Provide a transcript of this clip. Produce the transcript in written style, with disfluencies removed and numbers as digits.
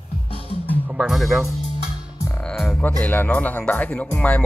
Không bằng nó được đâu. Có thể là nó là hàng bãi thì nó cũng mai.